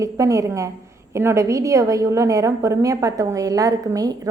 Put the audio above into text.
Click பண்ணிடுங்க. என்னோடய வீடியோவை இவ்வளோ நேரம் பொறுமையாக பார்த்தவங்க எல்லாருக்குமே.